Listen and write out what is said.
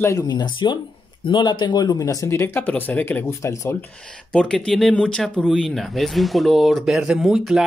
La iluminación, no la tengo iluminación directa, pero se ve que le gusta el sol, porque tiene mucha pruina. Es de un color verde muy claro.